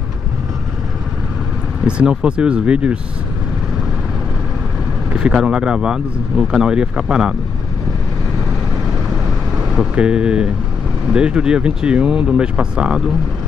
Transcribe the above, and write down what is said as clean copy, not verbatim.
E se não fossem os vídeos que ficaram lá gravados, o canal iria ficar parado. Porque desde o dia 21 do mês passado,